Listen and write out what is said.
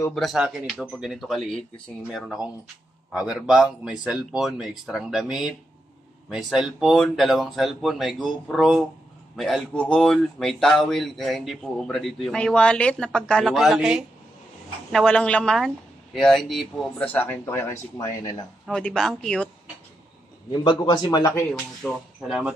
Obra sa akin ito pag ganito kaliit kasi meron akong power bank, may cellphone, may ekstrang damit, may cellphone, dalawang cellphone, may GoPro, may alcohol, may towel, kaya hindi po obra dito yung May wallet na pagkalaki-laki na walang laman. Kaya hindi po obra sa akin to, kaya kay Sikmaya na lang. Oh, di ba ang cute? Yung bag ko kasi malaki, yung ito. Salamat.